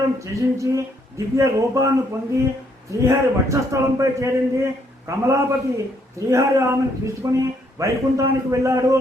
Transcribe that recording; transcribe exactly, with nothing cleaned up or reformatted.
త్యజించి దివ్య రూపాన్ని పొంది శ్రీహరి వక్షస్థలంపై చేరింది. కమలాపతి శ్రీహరి ఆమెను తీసుకుని వైకుంఠానికి వెళ్ళాడు.